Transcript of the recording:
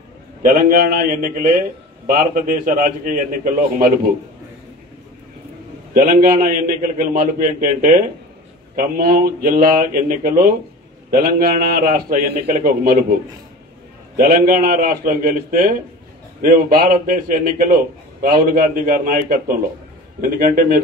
తెలంగాణ ఎన్నికలే భారతదేశ రాజకీయ ఎన్నికల్లో ఒక మలుపు. తెలంగాణ ఎన్నికలకి మలుపు ఏంటంటే ఖమ్మం జిల్లా ఎన్నికలు తెలంగాణ రాష్ట్ర ఎన్నికలకు ఒక మలుపు. తెలంగాణ రాష్ట్రం గెలిస్తే రేపు భారతదేశ ఎన్నికలు రాహుల్ గాంధీ గారి నాయకత్వంలో, ఎందుకంటే మీరు